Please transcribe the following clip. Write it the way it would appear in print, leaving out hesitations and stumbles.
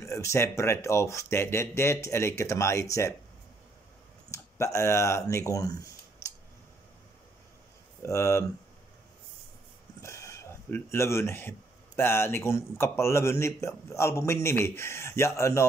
Shepherd of the Dead, eli tämä itse niin kuin levyn niin kuin kappaleen levyn albumin nimi. Ja no.